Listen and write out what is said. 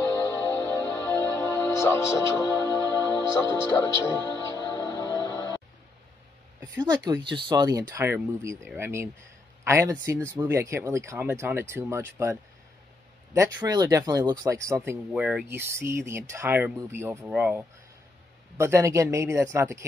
South Central, something's gotta change. I feel like we just saw the entire movie there. I mean, I haven't seen this movie. I can't really comment on it too much, but that trailer definitely looks like something where you see the entire movie overall. But then again, maybe that's not the case.